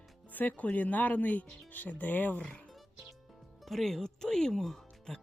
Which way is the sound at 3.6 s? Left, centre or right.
Centre.